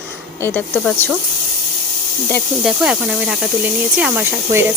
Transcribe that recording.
এই দেখতে পাচ্ছ, দেখো দেখো এখন আমি ঢাকা তুলে নিয়েছি, আমার শাক হয়ে গেছে।